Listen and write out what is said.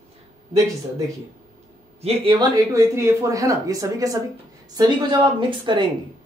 देखिए सर, देखिए ये A1 A2 A3 A4 है ना, ये सभी के सभी को जब आप मिक्स करेंगे।